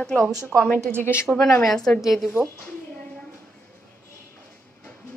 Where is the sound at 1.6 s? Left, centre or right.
Centre.